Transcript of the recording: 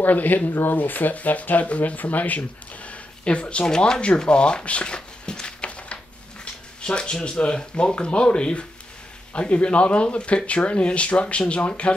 Where the hidden drawer will fit, that type of information. If it's a larger box, such as the Locomotive, I give you not only the picture and the instructions on cutting.